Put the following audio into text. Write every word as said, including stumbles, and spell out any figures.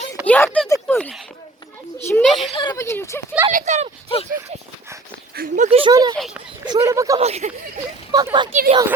Yardırdık böyle. Şimdi araba geliyor. Çek lanetli araba. Çek çek çek. Bakın şöyle. Şöyle baka bak. Bak bak gidiyor.